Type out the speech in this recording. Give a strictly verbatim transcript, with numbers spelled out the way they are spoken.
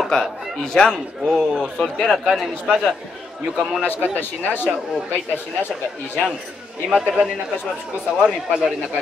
Illan o soltera kani nishpalla ñuka munashkata shinasha o kayta shinashaka illan. Imata ranina kashpapish kusa warmi parlarina.